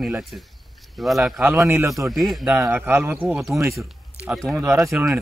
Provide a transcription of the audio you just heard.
నీళ్ళు వచ్చేది. ఇవాళ కాలువ నీళ్ళతోటి ఆ కాలువకు ఒక తూము వేసారు. ఆ తూము ద్వారా చెరువు నిండుతుంది.